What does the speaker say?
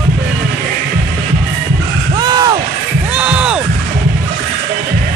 Pull! Pull!